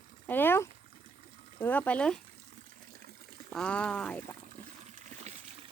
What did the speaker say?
ไปเร็ว เออเอาไปเลย ไปไป.